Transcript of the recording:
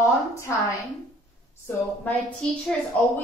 On time. So my teacher is always